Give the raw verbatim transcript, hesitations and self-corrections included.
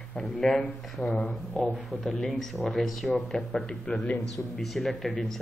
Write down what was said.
length uh, of the links or ratio of that particular link should be selected in.